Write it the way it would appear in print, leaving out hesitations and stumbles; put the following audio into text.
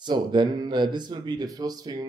So then this will be the first thing.